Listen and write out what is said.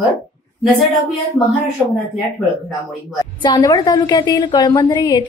नजर टाकूयात महाराष्ट्रभरातल्या ठळक घडामोडींवर. चांदवड तालुक्यातील कळमंद्रे येथील.